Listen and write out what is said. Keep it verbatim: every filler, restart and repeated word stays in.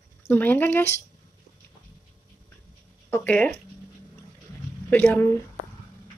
Lumayan kan guys? Oke. Udah jam.